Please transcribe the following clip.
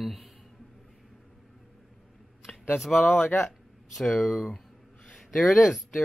That's about all I got. So there it is.